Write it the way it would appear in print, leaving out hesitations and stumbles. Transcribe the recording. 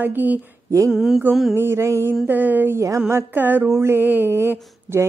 எங்கும் நிறைந்த எமக்கருளே.